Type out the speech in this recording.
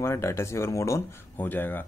हमारा data saver mode on हो जाएगा।